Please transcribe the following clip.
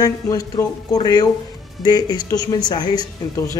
Nuestro correo de estos mensajes. Entonces.